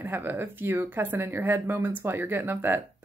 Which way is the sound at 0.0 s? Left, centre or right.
Right.